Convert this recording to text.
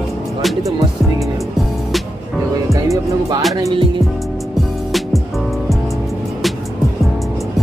Quality तो मस्त दिखी मेरे को। देखो ये कहीं भी अपने को बाहर नहीं मिलेंगे।